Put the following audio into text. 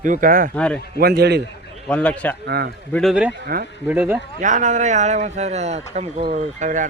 ಇವಕ್ಕ? ಹಾಂ ರೀ. ಒಂದು ಹೇಳಿದ. 1 ಲಕ್ಷ. ಹಾಂ. ಬಿಡುದ್ರಿ? ಹಾಂ. ಬಿಡುದು? ಏನಾದ್ರೆ ಯಾಳೆ 1,000 ಕಮ್ಮಿ, ಸಾವಿರ.